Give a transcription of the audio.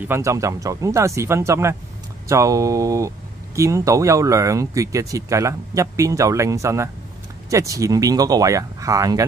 分針就唔做。咁但係時分針呢，就見到有兩橛嘅設計啦，一邊就擰身啦，即係前面嗰個位啊，行緊。